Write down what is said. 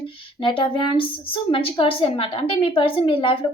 Knight of Wands. So మంచి cards అనమాట. అంటే మీ పర్సన్ మీ లైఫ్లో.